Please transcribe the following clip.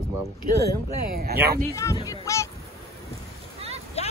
Mama. Good, I'm glad. I need to get wet.